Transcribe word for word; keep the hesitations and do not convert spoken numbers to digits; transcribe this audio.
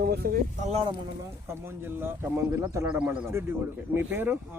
వస్తుంది? తల్లాడ మండలం, ఖమ్మం జిల్లా. ఖమ్మం జిల్లా, తల్లాడ మండలం. ఓకే. మీ పేరు?